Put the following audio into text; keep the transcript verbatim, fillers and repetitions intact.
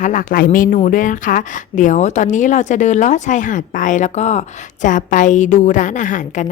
หลากหลายเมนูด้วยนะคะ เดี๋ยวตอนนี้เราจะเดินเลาะชายหาดไปแล้วก็จะไปดูร้านอาหารกัน